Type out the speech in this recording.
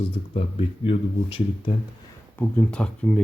Sabırsızlıkla bekliyordu Burçelik'ten. Bugün takvim.